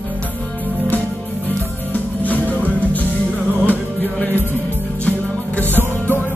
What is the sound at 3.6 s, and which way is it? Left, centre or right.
Music, left.